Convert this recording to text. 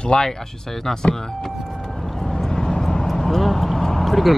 Light, I should say. It's not sun. Pretty good.